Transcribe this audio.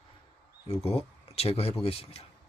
요거 제거해 보겠습니다.